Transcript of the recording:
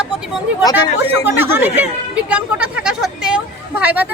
প্রতিবন্ধী কোটা, পোষ্য কোটা, অনেকের বিজ্ঞান কোটা থাকা সত্ত্বেও ভাইভাতে।